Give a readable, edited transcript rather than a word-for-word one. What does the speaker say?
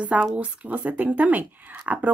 Usar os que você tem também.